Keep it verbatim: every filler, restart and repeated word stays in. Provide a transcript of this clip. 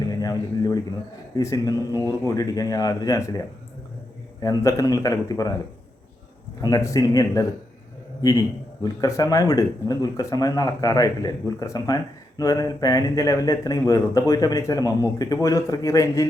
ഞാൻ വെല്ലുവിളിക്കുന്നു, ഈ സിനിമ നൂറ് കോടി അടിക്കാൻ യാതൊരു ചാൻസില്ല. എന്തൊക്കെ നിങ്ങൾ തലകുത്തി പറഞ്ഞാലും അങ്ങനത്തെ സിനിമയല്ലത്. ഇനി ദുൽഖർ സൽമാൻ വിട്, നിങ്ങൾ ദുൽഖർ സൽമാൻ നടക്കാറായിട്ടില്ലേ? ദുൽഖർ സൽമാൻ എന്ന് പറഞ്ഞാൽ പാൻ ഇന്ത്യ ലെവലിൽ എത്തണമെങ്കിൽ വെറുതെ പോയിട്ട് അഭിനയിച്ചാൽ മമ്മൂക്കയ്ക്ക് പോലും അത്രയ്ക്ക് റേഞ്ചിൽ.